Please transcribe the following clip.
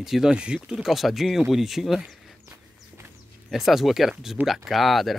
Sentido Angico, tudo calçadinho, bonitinho, né? Essas ruas aqui eram tudo esburacadas, era